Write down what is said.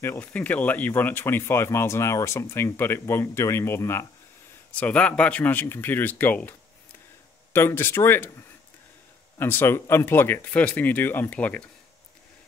I think it'll let you run at 25 miles an hour or something, but it won't do any more than that. So that battery management computer is gold. Don't destroy it. And so unplug it. First thing you do, unplug it.